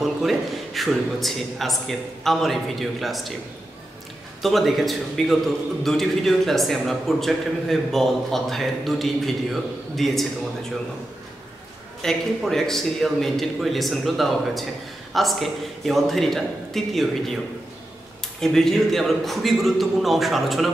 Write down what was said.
করে শুরু করছি আজকের আমার এই ভিডিও ক্লাসটি। তোমরা দেখেছো বিগত দুটি ভিডিও ক্লাসে আমরা পর্যায়ক্রমিকভাবে বল অধ্যায়ের দুটি ভিডিও দিয়েছি তোমাদের জন্য। একের পর এক সিরিয়াল মেনটেন করে লেসনগুলো দেওয়া হয়েছে। আজকে এই অধ্যায়টা তৃতীয় ভিডিও। এই ভিডিওতে আমরা খুবই গুরুত্বপূর্ণ অংশ আলোচনা।